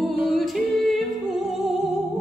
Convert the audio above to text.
Beautiful.